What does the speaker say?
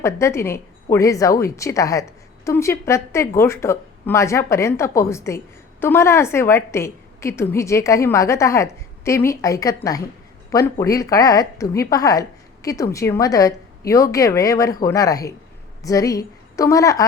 पद्धतीने पुढे जाऊ इच्छित आहात. तुमची प्रत्येक गोष्ट माझ्यापर्यंत पोहोचते. तुम्हाला असे वाटते की तुम्ही जे काही मागत आहात ते मी ऐकत नाही, पण पुढील काळात तुम्ही पाहाल की तुमची मदत योग्य वेळेवर होणार आहे. जरी तुम्हाला.